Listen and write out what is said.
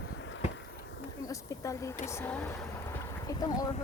Malaking ospital dito sa itong Aarhus.